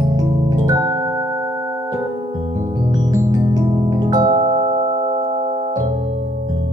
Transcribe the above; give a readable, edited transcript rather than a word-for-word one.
(no speech)